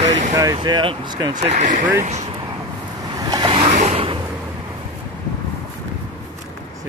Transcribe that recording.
30 k's out. I'm just going to check this bridge. See